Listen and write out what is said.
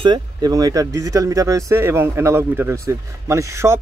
এবং এটা digital meter রয়েছে এবং অ্যানালগ মিটার রয়েছে, মানে সব।